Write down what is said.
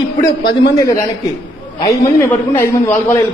ఇప్పుడు 10 మంది వెళ్ళారు వెనక్కి, 5 మంది మేము పట్టుకుంటే 5 మంది వాళ్ళ.